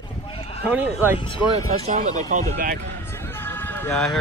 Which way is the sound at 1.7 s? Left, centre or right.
Right.